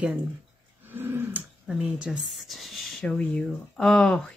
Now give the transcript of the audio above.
Let me just show you. Oh,